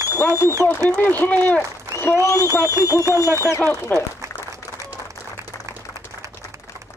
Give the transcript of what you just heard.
Θα τους το θυμίσουμε σε όλους αυτούς που θέλουν να ξεχάσουμε.